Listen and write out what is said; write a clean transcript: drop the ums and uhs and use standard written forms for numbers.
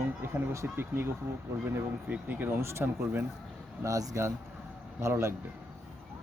এখানে বসে পিকনিক উপভোগ করবেন এবং পিকনিকের অনুষ্ঠান করবেন, নাচ গান, ভালো লাগবে।